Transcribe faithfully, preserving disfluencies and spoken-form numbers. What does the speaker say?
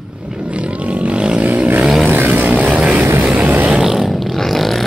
(no speech)